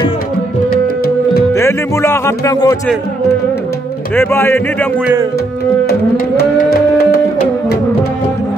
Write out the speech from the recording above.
Te limbula xatna ngoce te baye ni danguye.